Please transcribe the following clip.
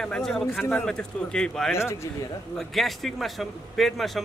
मान्छे अब खानपानमा त्यस्तो केही भएन, ग्यास्ट्रिकमा पेटमा।